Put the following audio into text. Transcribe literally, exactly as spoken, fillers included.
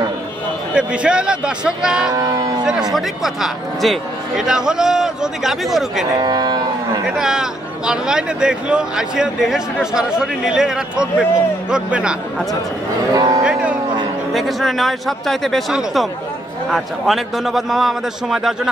বিষয় হলো দর্শকরা যেটা সঠিক কথা, জি, এটা হলো যদি গাভী গরু কেনে, এটা অনলাইনে দেখলো, আসিয়া দেখে শুনে সরাসরি নিলে এরা ঠকবে কম, ঠকবে না। আচ্ছা আচ্ছা, এইটা হলো কথা। দেখে শুনে নেওয়াই সবচাইতে বেশি উত্তম। আচ্ছা, অনেক ধন্যবাদ মামা আমাদের সময় দেওয়ার জন্য।